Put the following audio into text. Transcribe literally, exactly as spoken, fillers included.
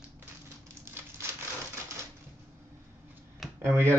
And we got